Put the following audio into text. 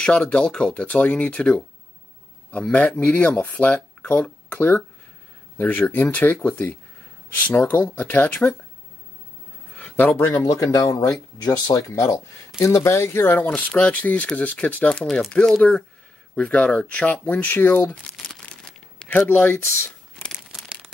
Shot of Dullcote, that's all you need to do. A matte medium, a flat coat clear. There's your intake with the snorkel attachment. That'll bring them looking down right just like metal. In the bag here, I don't want to scratch these because this kit's definitely a builder. We've got our chop windshield, headlights,